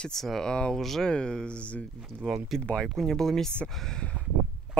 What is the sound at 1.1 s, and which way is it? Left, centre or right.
Speech, centre.